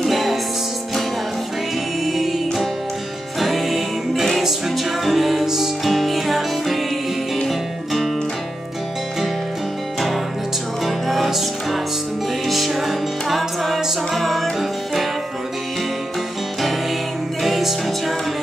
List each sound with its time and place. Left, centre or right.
0.0 s music: centre
2.0 s music: centre
5.9 s music: centre
10.9 s music: centre
17.4 s music: centre